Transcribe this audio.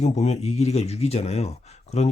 보면 이 길이가 6이잖아요. 그러니까.